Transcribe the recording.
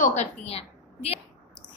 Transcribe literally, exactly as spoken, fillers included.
करती हैं।